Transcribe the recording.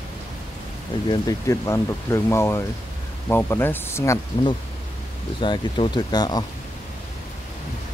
ហើយវាបន្តិចទៀតបានរថភ្លើងមកហើយមកប៉ុណ្ណេះស្ងាត់មនុស្សដោយសារគេចូលធ្វើការអស់។